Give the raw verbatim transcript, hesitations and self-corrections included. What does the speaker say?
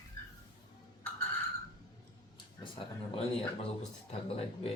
Sir আমরা বলেনি এরপর উপস্থিত থাকা লাগবে।